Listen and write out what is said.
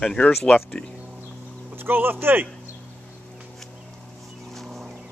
And here's Lefty. Let's go, Lefty!